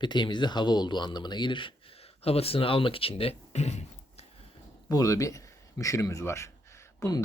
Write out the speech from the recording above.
Peteğimizde hava olduğu anlamına gelir. Havasını almak için de burada bir müşürümüz var. Bunu